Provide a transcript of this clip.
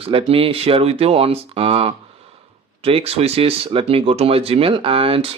Let me share with you on tricks, which is, let me go to my Gmail and